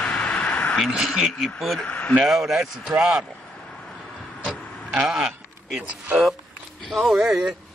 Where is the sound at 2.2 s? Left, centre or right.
Centre.